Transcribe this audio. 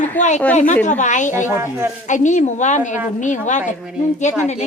กล้วยมาถวายไอ้นี่หมู่บ้านไอ้บุญมีหมู่บ้านกับ17นั่นเด้